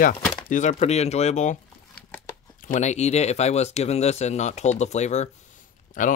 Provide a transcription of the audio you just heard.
Yeah, these are pretty enjoyable. When I eat it, if I was given this and not told the flavor, I don't